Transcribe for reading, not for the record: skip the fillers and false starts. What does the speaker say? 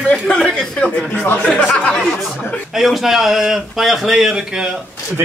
Gelukkig filmt niemand. Hey jongens, nou ja, een paar jaar geleden heb ik...